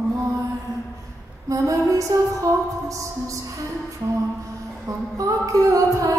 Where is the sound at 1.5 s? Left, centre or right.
Right.